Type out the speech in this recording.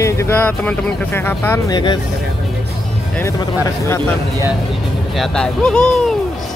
Ini juga teman-teman kesehatan ya guys. Ya, ini teman-teman kesehatan. Ya, di kesehatan. Wuhu.